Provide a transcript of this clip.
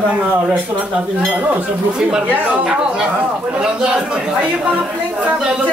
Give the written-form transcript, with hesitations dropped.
Ang restaurant natin sa Brooklyn. Yeah, oo. Ay, yung mga plates.